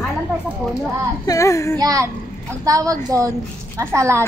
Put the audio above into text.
Alam tayo sa puno. Yan. Ang tawag doon, kasalanan.